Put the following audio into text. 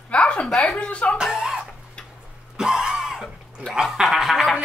Y'all some babies or something? Nah.